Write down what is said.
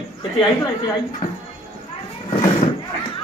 इतने आइए, इतने आइए।